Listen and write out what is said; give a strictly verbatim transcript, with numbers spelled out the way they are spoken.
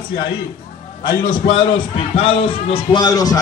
Hacia ahí. Hay unos cuadros pintados, unos cuadros.